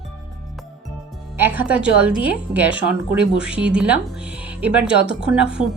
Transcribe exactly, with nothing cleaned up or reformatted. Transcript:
এক হাতা জল দিয়ে গ্যাস অন করে বসিয়ে দিলাম। এবার যতক্ষণ না ফুট